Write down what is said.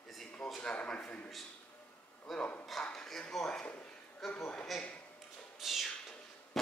Is he pulls it out of my fingers. A little pop. Good boy. Good boy. Hey.